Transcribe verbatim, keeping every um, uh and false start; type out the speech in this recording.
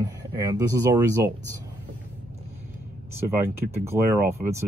And this is our results. Let's see if I can keep the glare off of it so